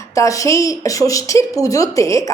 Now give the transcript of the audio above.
তা সেই ষষ্ঠীর পুজোতে।